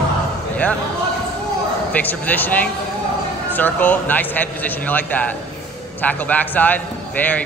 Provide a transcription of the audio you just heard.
Yep. Fix your positioning. Circle. Nice head positioning. I like that. Tackle backside. Very